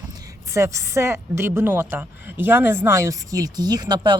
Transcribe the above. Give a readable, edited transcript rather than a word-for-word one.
Це все дрібнота. Я не знаю скільки, їх, напевно.